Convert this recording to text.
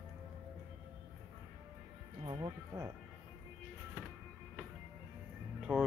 Oh, look at that.